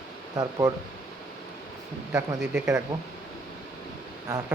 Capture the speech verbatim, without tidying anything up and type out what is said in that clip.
তারপর ঢাকনা দিয়ে ডেকে রাখবো। আর একটা।